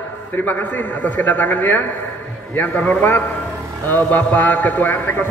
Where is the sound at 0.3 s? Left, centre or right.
Left.